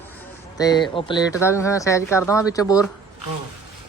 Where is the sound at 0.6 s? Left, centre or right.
Centre.